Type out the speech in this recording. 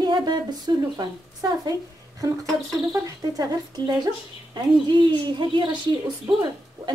بالسلوفان. صافي خنقتها بالسلوفان، حطيتها غير في الثلاجة. عندي هذه راه شي أسبوع.